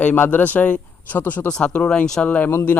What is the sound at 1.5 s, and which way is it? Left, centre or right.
Speech, centre.